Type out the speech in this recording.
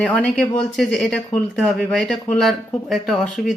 অনেকে বলছে যে এটা খুলতে হবে বা এটা খোলার খুব একটা অসুবিধা।